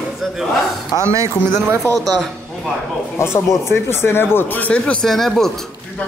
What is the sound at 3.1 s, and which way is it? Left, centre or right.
Speech, left.